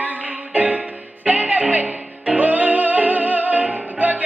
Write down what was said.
Do. Stand up with me. Oh, the